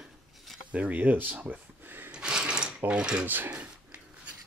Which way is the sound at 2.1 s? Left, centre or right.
Centre.